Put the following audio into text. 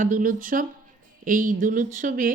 দোল উৎসব। এই দোল উৎসবে।